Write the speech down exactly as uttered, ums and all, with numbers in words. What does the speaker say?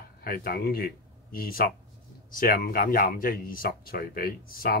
係等於二十，四十五減廿五，即係二十除俾三。